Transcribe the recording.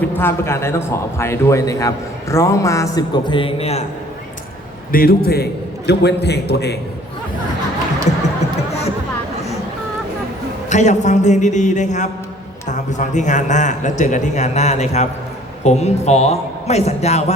ผิดพลาดประการใดต้องขออภัยด้วยนะครับ ร้องมา10กว่าเพลงเนี่ย ดีทุกเพลง ยกเว้นเพลงตัวเอง ใครอยากฟังเพลงดีๆนะครับ ตามไปฟังที่งานหน้า แล้วเจอกันที่งานหน้านะครับ ผมขอไม่สัญญาว่า